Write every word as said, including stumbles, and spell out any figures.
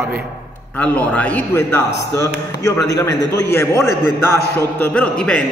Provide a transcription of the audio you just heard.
Allora, i due Dust, io praticamente toglievo o le due Dustshoot, però dipende.